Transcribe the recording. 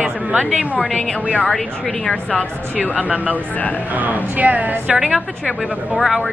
It's Monday morning and we are already treating ourselves to a mimosa. Cheers. Starting off the trip, we have a 4-hour